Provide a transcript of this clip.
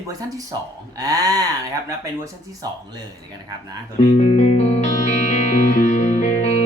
เวอร์ชันที่2นะครับนะเป็นเวอร์ชันที่ 2 เลยนะครับนะตัวนี้